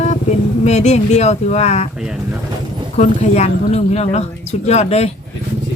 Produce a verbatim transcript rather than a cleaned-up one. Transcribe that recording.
เป็นแม่เลี้ยงเดี่ยวถือว่า ขยันเนาะ คนขยันคนหนึ่งพี่น้องเนาะสุดยอดเลย เป็น